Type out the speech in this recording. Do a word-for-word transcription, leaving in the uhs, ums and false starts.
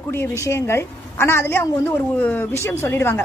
கூடிய விஷயங்கள். ஆனா அதுலயே அவங்க வந்து ஒரு விஷயம் சொல்லிடுவாங்க.